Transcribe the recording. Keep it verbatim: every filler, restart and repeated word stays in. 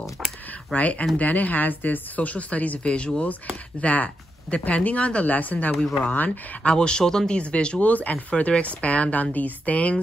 Right? And then it has this social studies visuals that, depending on the lesson that we were on, I will show them these visuals and further expand on these things.